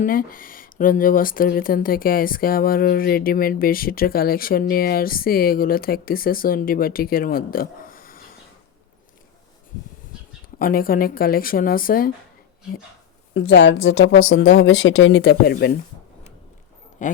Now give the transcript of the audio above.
রঞ্জু বস্ত্র বিতান থেকে আজকে আবারও রেডিমেড বেডশিটের কালেকশন নিয়ে আসছি। এগুলো থাকতেছে চন্ডী বাটিকের মধ্যে। অনেক অনেক কালেকশন আছে, যার যেটা পছন্দ হবে সেটাই নিতে পারবেন।